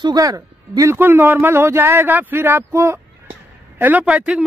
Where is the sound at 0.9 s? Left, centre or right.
Right.